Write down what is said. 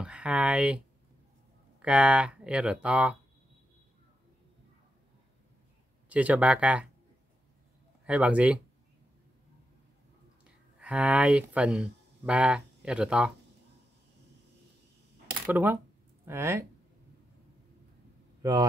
2KR to chia cho 3K hay bằng gì? 2 phần 3 R to. Có đúng không? Đấy. Rồi.